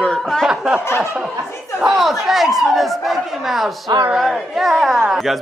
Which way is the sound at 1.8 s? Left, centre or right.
Centre.